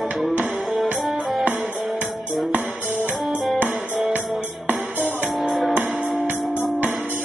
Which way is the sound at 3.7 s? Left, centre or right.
Centre.